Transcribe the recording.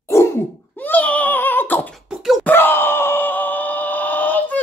Como? Nocaute! Porque o